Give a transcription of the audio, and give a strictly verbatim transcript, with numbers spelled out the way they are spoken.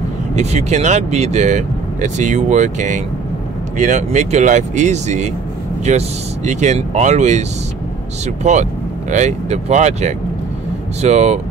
If you cannot be there, let's say you're working, you know, make your life easy. Just you can always support, right, the project. So.